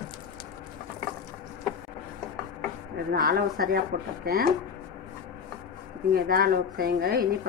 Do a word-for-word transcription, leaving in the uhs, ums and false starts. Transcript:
நான் அளவு சரியாக போட்டிருக்கேன். நீங்கள் எதாவது அளவுக்கு செய்யுங்க. இனிப்பு.